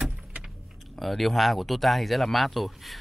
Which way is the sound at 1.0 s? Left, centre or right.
Centre.